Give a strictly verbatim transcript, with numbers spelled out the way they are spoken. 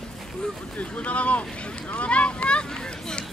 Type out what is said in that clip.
Ok, jouez vers l'avant. Vers l'avant.